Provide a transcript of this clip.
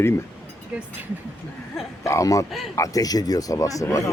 Değil mi? Göster. Damat ateş ediyor sabah sabah.